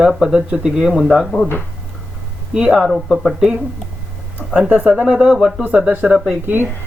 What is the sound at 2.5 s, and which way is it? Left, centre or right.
Speech, centre.